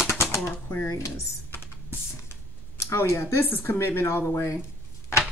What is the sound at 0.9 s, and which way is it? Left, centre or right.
Speech, left.